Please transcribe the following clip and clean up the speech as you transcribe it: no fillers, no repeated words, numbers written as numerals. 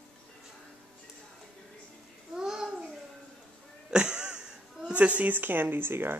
It's a See's Candy cigar.